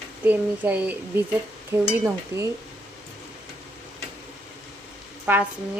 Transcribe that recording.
ते मी काही भिजत ठेवली नव्हती. 5 मिनिट.